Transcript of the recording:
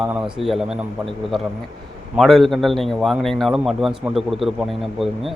வாகன வசதி எல்லாமே நம்ம பண்ணி கொடுத்துட்றோங்க. மாடுகள் கண்டல் நீங்கள் வாங்கினீங்கனாலும் அட்வான்ஸ் மட்டும் கொடுத்துட்டு போனீங்கன்னா போதுங்க.